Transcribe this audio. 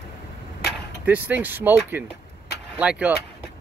This thing's smoking like a...